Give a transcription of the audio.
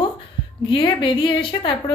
গিয়ে বেরিয়ে এসে তারপরে।